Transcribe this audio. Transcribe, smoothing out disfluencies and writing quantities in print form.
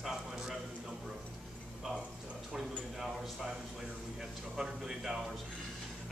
Top line revenue number of about $20 million. 5 years later, we had to $100 million.